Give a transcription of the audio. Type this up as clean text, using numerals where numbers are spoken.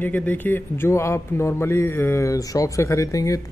कि देखिए, जो आप नॉर्मली शॉप से ख़रीदेंगे।